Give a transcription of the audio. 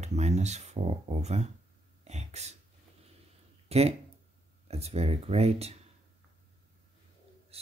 Minus 4 over x. Okay, that's very great.